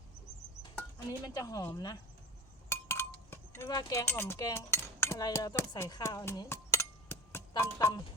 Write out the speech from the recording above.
อันนี้มันจะหอมนะ ไม่ว่าแกงอ่อมแกงอะไรเราต้องใส่ข้าวอันนี้ ตำตำ